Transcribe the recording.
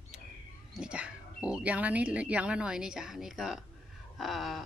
นี่จ้ะปลูกอย่างละนิดอย่างละหน่อยนี่จ้ะนี่ก็